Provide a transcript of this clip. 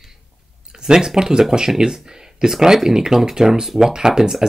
The next part of the question is, describe in economic terms what happens as